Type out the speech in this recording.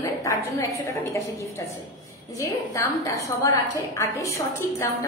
তার জন্য 100 টাকা বিকাশে গিফট আছে। যে দামটা সবার আগে সঠিক দামটা।